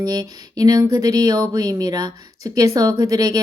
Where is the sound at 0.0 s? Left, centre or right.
Right.